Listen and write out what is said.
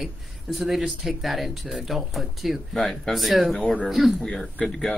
And so they just take that into adulthood too. Right. If everything's in order, we are good to go.